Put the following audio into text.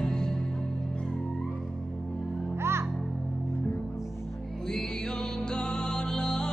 We all got love.